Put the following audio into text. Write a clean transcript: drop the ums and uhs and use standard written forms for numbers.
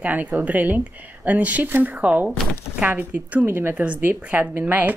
Mechanical drilling, an incipient hole, cavity 2 mm deep, had been made.